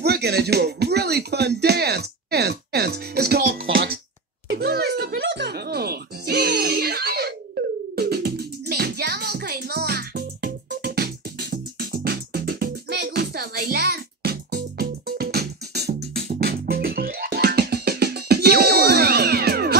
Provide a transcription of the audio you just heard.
We're gonna do a really fun dance. Dance. It's called Fox. ¡Toma esta pelota! Oh. Sí. Me llamo Kainoa. Me gusta bailar. Yeah!